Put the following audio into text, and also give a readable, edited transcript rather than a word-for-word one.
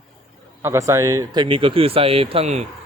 เฮาก็ใส่เทคนิคก็คือใส่ทั้ง